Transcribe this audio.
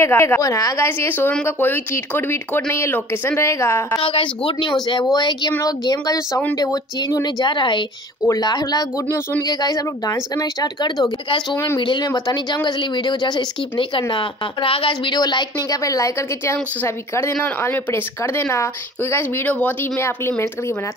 और हाँ गाइस, ये शोरूम का कोई भी cheat code wheat code नहीं है, लोकेशन रहेगा। हाँ guys, good news है वो है कि हम लोग गेम का जो साउंड है वो चेंज होने जा रहा है। और लास्ट वाला गुड न्यूज सुन के गाइस आप लोग डांस करना स्टार्ट कर दोगे। गाइस वो मैं मिडिल में बता नहीं जाऊंगा, इसलिए वीडियो को ज़्यादा स्किप नहीं करना। और हाँ गाइस, वीडियो को लाइक नहीं किया पहले लाइक करके चैनल को सब्सक्राइब कर देना और ऑल में प्रेस कर देना, क्योंकि गाइस वीडियो बहुत ही मैं आपके लिए मेहनत करके बनाता।